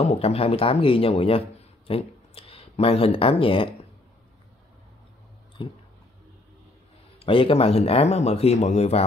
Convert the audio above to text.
128 GB nha mọi người nha. Đấy. Màn hình ám nhẹ. Bởi vì cái màn hình ám á, mà khi mọi người vào.